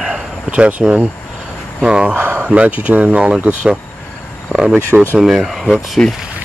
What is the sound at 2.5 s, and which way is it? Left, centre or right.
Speech, right.